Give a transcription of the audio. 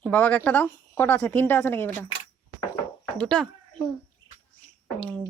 বাবাকে একটা দাও। কটা আছে? তিনটা আছে নাকি বেটা? দুটা? হুম।